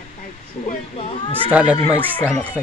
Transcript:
Stalagmite, stalactite.